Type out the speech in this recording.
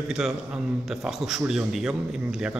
Wieder an der Fachhochschule Joanneum im Lehrgang.